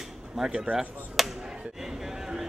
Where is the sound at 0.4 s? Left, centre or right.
Centre.